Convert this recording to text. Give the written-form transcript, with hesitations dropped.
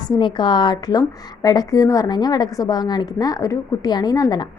ജാസ്മിനെക്കാട്ടിലും വെടക്ക് എന്ന് പറഞ്ഞു കഴിഞ്ഞാൽ വെടക്ക് സ്വഭാവം കാണിക്കുന്ന ഒരു കുട്ടിയാണ് ഈ നന്ദന.